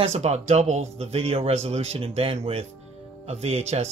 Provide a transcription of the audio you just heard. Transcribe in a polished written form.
It has about double the video resolution and bandwidth of VHS